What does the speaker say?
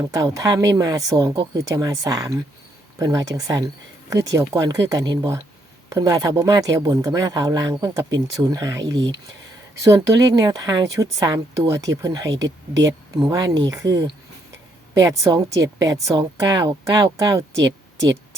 39 ถ้าไม่มา 2 ก็คือจะมา 3 เพิ่นว่าจังสันคือเถียวก่อนคือกันเห็นบ่เพิ่นว่าถ้าบ่มาแถวบนก็มาแถวล่างเพิ่นก็เป็น05อีหลี ส่วนตัวเลขแนวทางชุด 3 ตัวที่เพิ่นให้เด็ดๆเมื่อวานนี้คือ 827 829 997 7